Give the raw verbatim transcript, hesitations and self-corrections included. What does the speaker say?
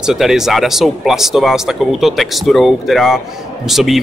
Chcete-li, záda jsou plastová s takovouto texturou, která působí.